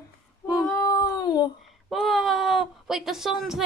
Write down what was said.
Whoa! Whoa! Wait, the sun's there.